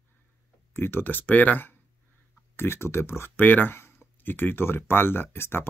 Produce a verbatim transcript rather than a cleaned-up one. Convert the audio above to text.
Cristo te espera, Cristo te prospera y Cristo respalda esta palabra.